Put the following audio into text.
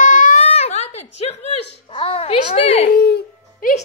Zaten çıkmış. İşte.